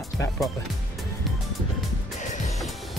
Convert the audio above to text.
That's about proper.